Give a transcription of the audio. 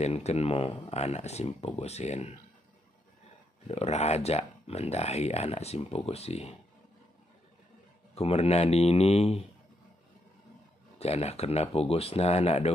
Enken mo anak si mpogos en, dok raja mendahi anak si mpogos i. Kumerna nini, janah kerna pogosna anak.